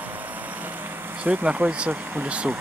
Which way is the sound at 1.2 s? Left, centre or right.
Centre.